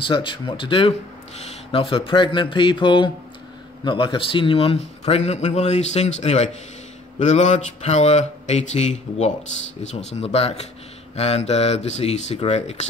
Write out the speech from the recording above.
Such and what to do. Not for pregnant people. Not like I've seen anyone pregnant with one of these things. Anyway, with a large power, 80 watts is what's on the back, and this e-cigarette, etc.